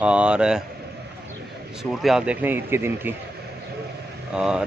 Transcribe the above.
और सूरत हाल देख लें ईद के दिन की। और।